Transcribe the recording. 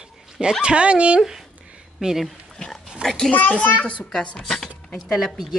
Ya chañin. Miren, aquí les presento su casa. Ahí está la pillera.